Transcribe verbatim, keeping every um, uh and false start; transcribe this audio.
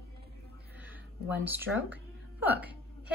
One stroke, book.